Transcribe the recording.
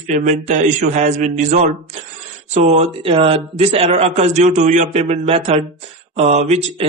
Payment issue has been resolved. So this error occurs due to your payment method, which